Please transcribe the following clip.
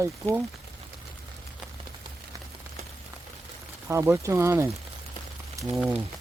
있고 다 멀쩡하네. 오.